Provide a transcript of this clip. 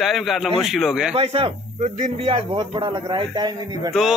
Time काटना मुश्किल हो गया। भाई साहब, तो दिन भी आज बहुत बड़ा लग रहा है, टाइम ही नहीं। तो।